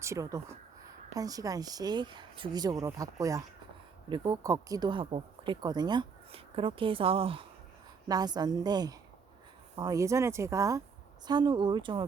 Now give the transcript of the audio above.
치료도 1시간씩 주기적으로 받고요. 그리고 걷기도 하고 그랬거든요. 그렇게 해서 나았었는데 예전에 제가 산후 우울증을